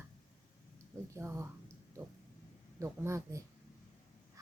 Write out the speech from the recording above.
ลูกยอดก ดกมากเลย